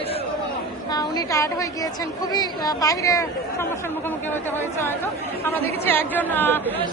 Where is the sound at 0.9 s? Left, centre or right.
Centre.